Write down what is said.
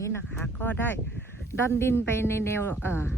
นี้นะคะก็ได้ ดันดินไปในแนว